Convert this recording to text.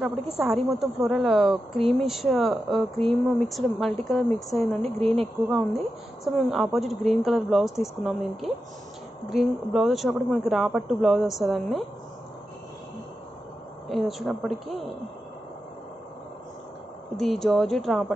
అప్పటికి శారీ మొత్తం floral creamish cream mixed multi colour mix అయిందండి. గ్రీన్ ఎక్కువగా ఉంది. సో మేము opposite green colour blouse తీసుకున్నాం. దీనికి గ్రీన్ బ్లౌజ్ వచ్చేటప్పటికి మనకి రాపట్టు బ్లౌజ్ వస్తుందండి. ఇది వచ్చేటప్పటికి ఇది జార్జెట్ రాపట్టు.